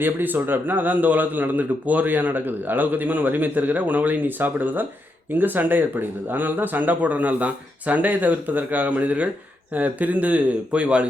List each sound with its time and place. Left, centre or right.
0.0 s a man's voice: right